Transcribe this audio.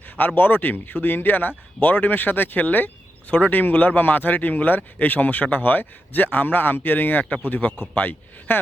আর বড় টিম, শুধু ইন্ডিয়া না, বড় টিমের সাথে খেললে ছোটো টিমগুলোর বা মাঝারি টিমগুলোর এই সমস্যাটা হয় যে আমরা আম্পায়ারিংয়ে একটা প্রতিপক্ষ পাই। হ্যাঁ।